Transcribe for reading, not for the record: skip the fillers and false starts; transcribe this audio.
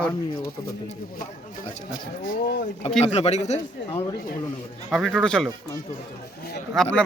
আমি অতটা দেখিনি। আচ্ছা আচ্ছা, আপনার বাড়ি কোথায়? আমার বাড়ি প্রফুল্লনগরে। আপনি টোটো চালক? আমি টোটো চালাই। আপনার।